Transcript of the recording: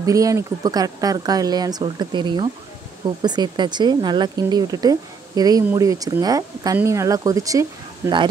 பிரியாணிக்கு உப்பு கரெக்டாக இருக்கா இல்லையான்னு சொல்லிட்டு தெரியும். இப்போ உப்பு சேர்த்தாச்சு. நல்லா கிண்டி விட்டுட்டு இதையும் மூடி வச்சுருங்க. தண்ணி நல்லா கொதித்து அந்த.